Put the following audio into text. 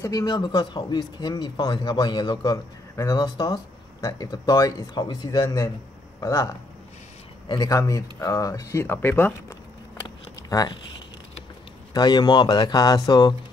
Happy Meal because Hot Wheels can be found in Singapore in your local McDonald's stores. Like if the toy is Hot Wheels season, then voila. And they come with a sheet of paper. Alright. Tell you more about the car. So